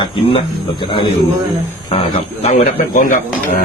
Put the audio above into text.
กินนะเราจะได้เลย ครับตั้งไว้ดักแป๊บก่อนครับ